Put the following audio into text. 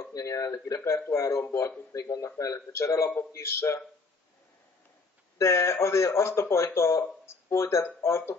A jelenlegi repertoáromból, plusz még vannak mellette cserelapok is. De azért azt a fajta, tehát azt a